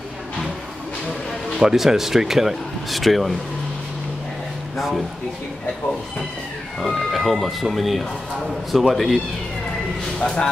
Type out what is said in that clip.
But this one is stray cat, right? Stray one. Now they keep at home. At home, so many. So what they eat?